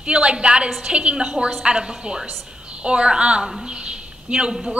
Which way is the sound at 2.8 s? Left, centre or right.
Right.